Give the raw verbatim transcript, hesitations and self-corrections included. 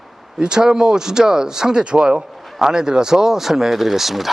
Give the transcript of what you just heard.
이 차는 뭐 진짜 상태 좋아요. 안에 들어가서 설명해 드리겠습니다.